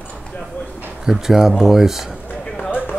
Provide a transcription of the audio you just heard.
Good job, boys.